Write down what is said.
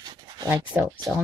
Like so. So.